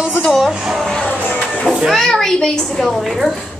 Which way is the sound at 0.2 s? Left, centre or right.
Centre.